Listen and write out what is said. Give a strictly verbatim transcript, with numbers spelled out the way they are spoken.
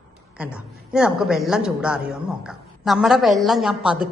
കണ്ടോ? ഇനി നമുക്ക് വെള്ളം ചൂടാറിയോ എന്ന് നോക്കാം. നമ്മുടെ വെള്ളം ഞാൻ പതുക്കെ.